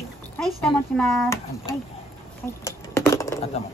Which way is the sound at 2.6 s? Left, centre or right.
Centre.